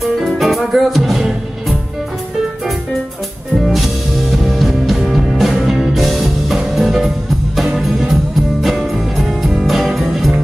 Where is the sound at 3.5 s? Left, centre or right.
Centre.